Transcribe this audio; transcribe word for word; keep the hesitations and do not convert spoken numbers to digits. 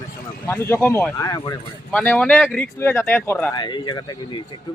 মানুষ জখম হয়। হ্যাঁ, পড়ে পড়ে। মানে অনেক রিস্ক লইয়া যাতায়াত করা। হ্যাঁ, এই জায়গাটা কিন্তু একটু।